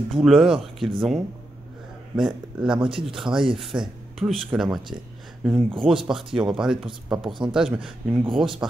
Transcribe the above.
Douleurs qu'ils ont, mais la moitié du travail est fait, plus que la moitié. Une grosse partie, on va parler de pas pourcentage, mais une grosse partie.